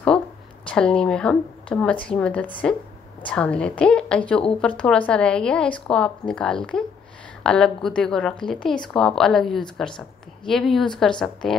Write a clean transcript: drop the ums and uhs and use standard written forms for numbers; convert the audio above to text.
इसको छलनी में हम चम्मच की मदद से छान लेते हैं। जो ऊपर थोड़ा सा रह गया इसको आप निकाल के अलग गूदे को रख लेते हैं। इसको आप अलग यूज़ कर सकते हैं, ये भी यूज़ कर सकते हैं।